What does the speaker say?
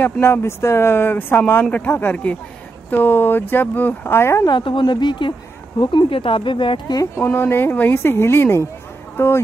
अपना बिस्तर सामान इकट्ठा करके। तो जब आया ना तो वो नबी के हुक्म के ताबे बैठ के उन्होंने वहीं से हिली नहीं। तो।